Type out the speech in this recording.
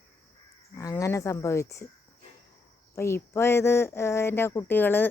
അങ്ങനെ സംഭവിച്ച്. അപ്പോൾ ഇപ്പോൾ ഇത് എന്റെ കുട്ടികൾ.